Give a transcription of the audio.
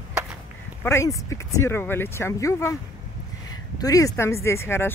Проинспектировали Чамьюва. Туристам здесь хорошо.